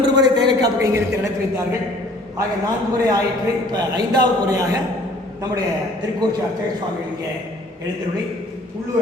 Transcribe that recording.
3 முறை தைலக்காப்பு கைங்கரியத்தை நடத்தி வைத்தார்கள். ஆக 4 முறை ஆயிற்று. இப்போ 5வது முறையாக நம்முடைய திருக்கோஷ்டி அர்ச்சக சுவாமிகள் இங்கே எழுந்தருளி உள்ளூர்.